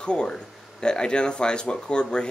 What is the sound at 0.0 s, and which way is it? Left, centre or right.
Speech, centre.